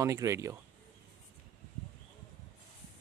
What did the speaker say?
Radio.